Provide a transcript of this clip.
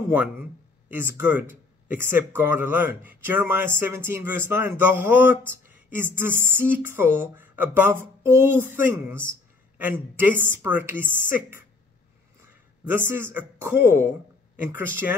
One is good except God alone. Jeremiah 17 verse 9, the heart is deceitful above all things and desperately sick. This is a core in Christianity.